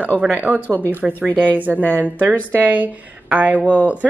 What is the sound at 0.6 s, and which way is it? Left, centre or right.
Speech, left.